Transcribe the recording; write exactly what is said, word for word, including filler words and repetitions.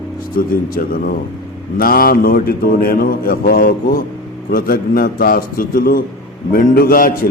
స్తుతించెదను. నా నోటితో నేను యెహోవాకు కృతజ్ఞతాస్తుతులు మెండుగా.